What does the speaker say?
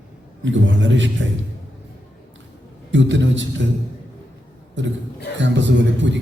എനിക്ക് വളരെ ഇഷ്ടമായി. യൂത്തിനെ വെച്ചിട്ട് ഒരു ക്യാമ്പസ് പോലെ.